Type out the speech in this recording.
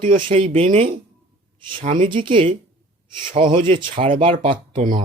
সেই বেনে স্বামীজিকে সহজে ছাড়বার পাত্র নয়।